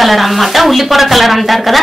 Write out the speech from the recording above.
Colour అనమాట, ఉల్లిపొర colour అంటారు కదా.